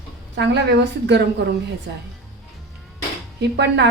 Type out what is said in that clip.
चांगला व्यवस्थित गरम करून घ्यायचा आहे. ही पण.